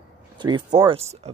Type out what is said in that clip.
3/4 of